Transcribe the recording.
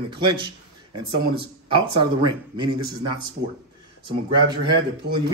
In the clinch and someone is outside of the ring, meaning this is not sport. Someone grabs your head, they're pulling you.